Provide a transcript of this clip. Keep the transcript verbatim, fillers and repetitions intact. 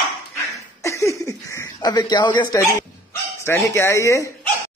अबे क्या हो गया स्टैनी? स्टैनी क्या है ये?